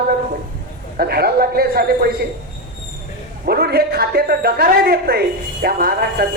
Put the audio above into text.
हजार रुपये का झाडाला लागले साले पैसे. म्हणून हे खाते तर डकारही देत नाही त्या महाराष्ट्रातल्या.